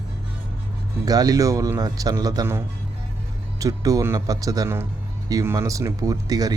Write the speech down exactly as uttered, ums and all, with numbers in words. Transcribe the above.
గాలిలో ఉన్న చల్లదనం, చుట్టూ ఉన్న పచ్చదనం ఇవి మనసుని పూర్తిగా.